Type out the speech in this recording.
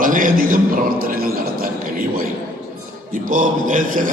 വളരെയധികം പ്രവർത്തനങ്ങൾ നടത്താൻ കഴിയുമായി. ഇപ്പോൾ വിദേശ.